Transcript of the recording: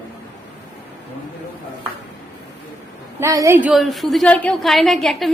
না, এই শুধু জল কেউ খায় নাকি? একটা।